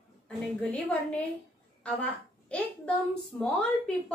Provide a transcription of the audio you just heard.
અને ગલીવરને આવા એકદમ સ્મોલ પીપલ.